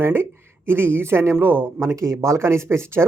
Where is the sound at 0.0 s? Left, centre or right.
Right.